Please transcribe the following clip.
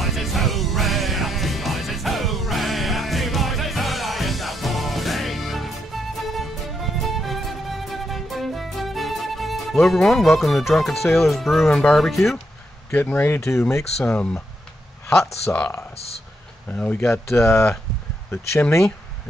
Hello everyone, welcome to Drunken Sailors Brew and Barbecue. Getting ready to make some hot sauce. Now we got the chimney.